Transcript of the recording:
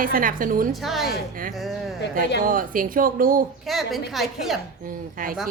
สนับสนุน ใช่ นะ เออ แต่ก็เสี่ยงโชคดู แค่เป็นคลายเครียด คลายเครียด